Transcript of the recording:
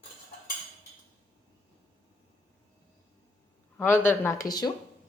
હળદર નાખીશું.